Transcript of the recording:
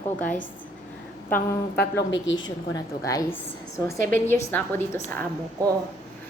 Ko guys. Pang tatlong vacation ko na to guys. So 7 years na ako dito sa amo ko.